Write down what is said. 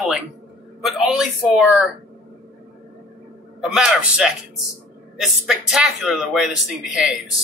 But only for a matter of seconds. It's spectacular the way this thing behaves.